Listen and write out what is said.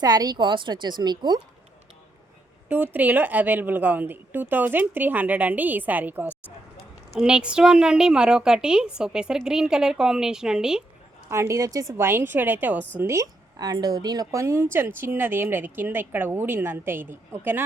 Sari cost వచ్చేసి మీకు 2,300లో అవైలబుల్గా ఉంది. 2300 అండి ఈ శారీ cost. Next one అండి మరొకటి. సో పెసర green colour combination అండి. అండ్ ఇది వచ్చేసి వైన్ షేడ్ అయితే వస్తుంది. అండ్ దీనిలో కొంచెం చిన్నది ఏం లేదు, కింద ఇక్కడ ఊడింది అంతే ఇది, ఓకేనా.